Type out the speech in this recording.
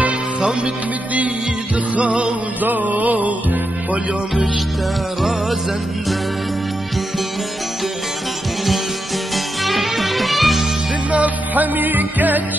Xewnik midî dixewda xweliya mişte razende. Di nav hemî.